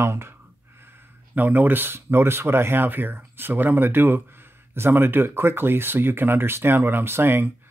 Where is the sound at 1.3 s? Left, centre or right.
Right.